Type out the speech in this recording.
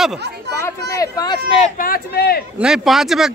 अब 5 में, 5 में, 5 में। नहीं, 5 में।